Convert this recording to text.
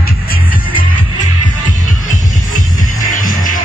(no speech)